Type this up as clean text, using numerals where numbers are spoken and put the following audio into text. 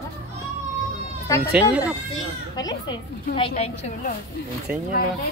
Enséñalo. Sí. ¿Felices? Ay, tan chulos. Enséñalo.